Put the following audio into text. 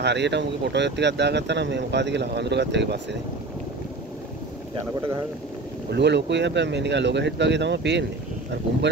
හරියටම මුගේ ෆොටෝ එකක් ටිකක් දාගත්තා නම් මේ මොකಾದ කියලා අඳුරගත්ත එක පස්සේනේ. යනකොට ගහගන්න. ඔළුව ලොකුයි හැබැයි මේ නිකන් ලොග හෙඩ් වගේ තමයි පේන්නේ. අර කුඹ.